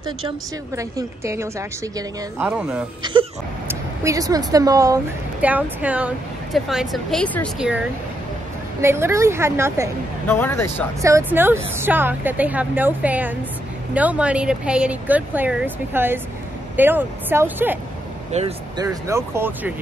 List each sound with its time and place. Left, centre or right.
0.7 s speech: centre
3.0 s speech: centre
8.8 s speech: centre
10.2 s speech: centre
11.0 s speech: centre
18.3 s speech: right
18.9 s speech: centre